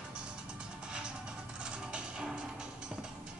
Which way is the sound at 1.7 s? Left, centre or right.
Right.